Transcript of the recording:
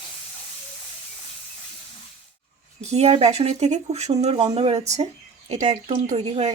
ঘি আর বেসনের থেকে খুব সুন্দর গন্ধ বেরোচ্ছে। এটা একদম তৈরি হয়ে।